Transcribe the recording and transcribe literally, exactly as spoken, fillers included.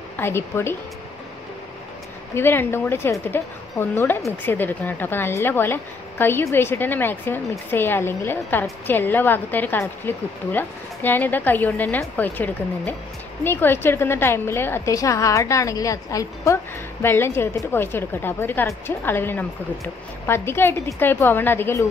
അരിപ്പൊടി, ഇവ രണ്ടും കൂടെ ചേർത്തിട്ട് ഒന്നുകൂടെ മിക്സ് ചെയ്തെടുക്കണം കേട്ടോ. അപ്പോൾ നല്ലപോലെ കൈ ഉപയോഗിച്ചിട്ട് തന്നെ മാക്സിമം മിക്സ് ചെയ്യുക, അല്ലെങ്കിൽ കറക്റ്റ് എല്ലാ ഭാഗത്തും ഒരു കറക്റ്റിൽ കിട്ടൂല. ഞാനിത് കൈ കൊണ്ട് തന്നെ കുഴച്ചെടുക്കുന്നുണ്ട്. ഇനി കുഴച്ചെടുക്കുന്ന ടൈമിൽ അത്യാവശ്യം ഹാർഡാണെങ്കിൽ അല്പം വെള്ളം ചേർത്തിട്ട് കുഴച്ചെടുക്കട്ടെ. അപ്പോൾ ഒരു കറക്റ്റ് അളവിൽ നമുക്ക് കിട്ടും. അപ്പം അധികമായിട്ട് തിക്കായി പോവേണ്ട, അധികം ലൂസ്.